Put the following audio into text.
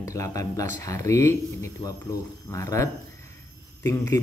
18 hari, ini 20 Maret. Tinggi.